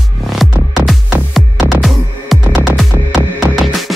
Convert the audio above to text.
(no speech)